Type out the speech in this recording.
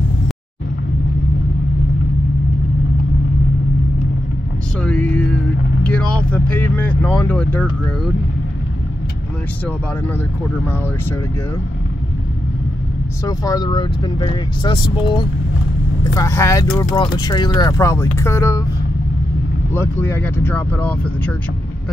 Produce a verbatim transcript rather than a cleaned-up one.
So you get off the pavement and onto a dirt road, and there's still about another quarter mile or so to go. So far the road's been very accessible. If I had to have brought the trailer, I probably could have. Luckily, I got to drop it off at the church.